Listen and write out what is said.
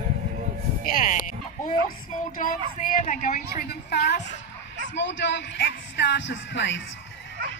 Yay. All small dogs there, they're going through them fast. Small dogs at starters, please.